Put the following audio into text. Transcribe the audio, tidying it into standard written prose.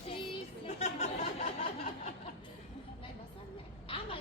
Cheese. Nein, was sagen wir?